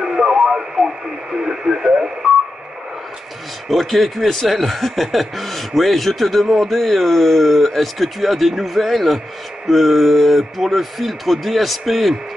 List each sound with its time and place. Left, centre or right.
0.0 s radio: centre
3.6 s speech: centre